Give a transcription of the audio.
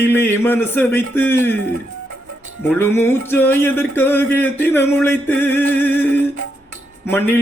மனச வைத்து முழு மூச்சாய் எதற்காக தினமுழைத்து மண்ணில்.